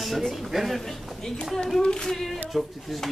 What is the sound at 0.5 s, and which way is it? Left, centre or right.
Speech, centre.